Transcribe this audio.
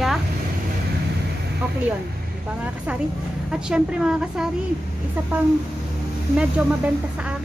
Okay yun. Diba mga kasari? At syempre mga kasari, isa pang medyo mabenta sa akin.